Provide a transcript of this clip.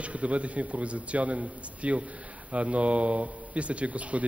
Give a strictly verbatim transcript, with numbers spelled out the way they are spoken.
Да бъде в импровизационен стил, но мисля, че господин